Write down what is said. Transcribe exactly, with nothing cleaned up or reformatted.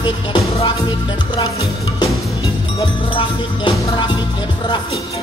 The prophet, the prophet, the prophet, the prophet, the prophet.